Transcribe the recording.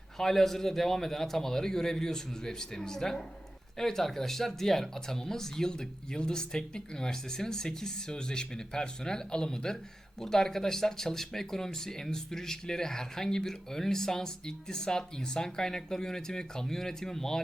Halihazırda devam eden atamaları görebiliyorsunuz web sitemizde. Evet arkadaşlar, diğer atamamız Yıldız Teknik Üniversitesi'nin 8 sözleşmeli personel alımıdır. Burada arkadaşlar çalışma ekonomisi, endüstri ilişkileri, herhangi bir ön lisans, iktisat, insan kaynakları yönetimi, kamu yönetimi, mali